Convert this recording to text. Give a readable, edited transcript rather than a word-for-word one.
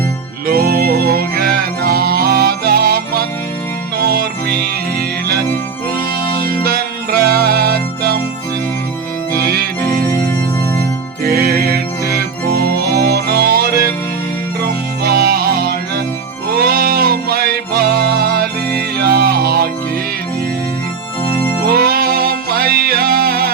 லோகநாதா மன்னோர் மீள உந்தன் ரத்தம் சிந்தினீர். கேட்டு போனோரென்றும் வாழ ஓமை பலியாக்கினீர். ஓமையா.